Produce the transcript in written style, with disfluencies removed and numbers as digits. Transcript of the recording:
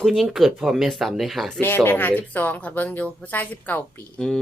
ผู้หญิงเกิดพร้อมแม่สำใน 52 แม่ เด้ 52 ข้อยเบิ่งอยู่ ผู้ชาย 19 ปี